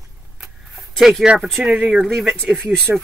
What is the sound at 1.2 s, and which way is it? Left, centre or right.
Speech, centre.